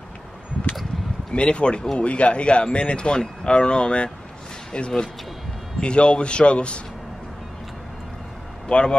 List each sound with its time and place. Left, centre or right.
1.3 s speech: left
8.6 s speech: left